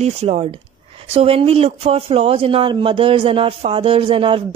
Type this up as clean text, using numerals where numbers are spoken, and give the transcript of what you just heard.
Flawed. So when we look for flaws in our mothers and our fathers and our